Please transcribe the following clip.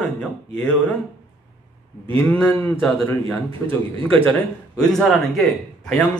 예언은 믿는 자들을 위한 표적이에요. 그러니까 있잖아요. 은사라는 게 방향.